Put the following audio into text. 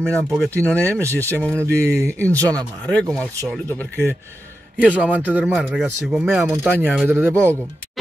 Camminare un pochettino Nemesi e siamo venuti in zona mare come al solito, perché io sono amante del mare, ragazzi, con me a montagna vedrete poco.